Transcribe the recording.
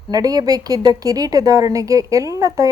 ನಡೆಯಬೇಕಿದ್ದ ಕಿರೀಟಧಾರಣೆಗೆ ಎಲ್ಲ.